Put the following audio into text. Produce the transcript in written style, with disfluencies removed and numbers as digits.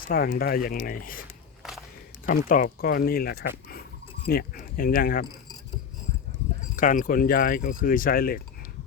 สร้างได้ยังไง คำตอบก็นี่แหละครับ เนี่ยเห็นยังครับ การขนย้ายก็คือใช้เหล็ก